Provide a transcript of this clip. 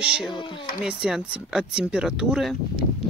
Вместе от температуры.